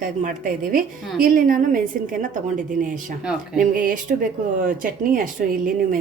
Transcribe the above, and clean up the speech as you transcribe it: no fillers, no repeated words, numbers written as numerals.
ಮಾಡ್ತಾ ಇದ್ದೀವಿ. ಇಲ್ಲಿ ನಾನು ಮೆಣಸಿನ್ಕಾಯಿನ ತಗೊಂಡಿದ್ದೀನಿ ಆಶಾ. ನಿಮಗೆ ಎಷ್ಟು ಬೇಕು ಚಟ್ನಿ ಅಷ್ಟು ಇಲ್ಲಿ ನೀವು.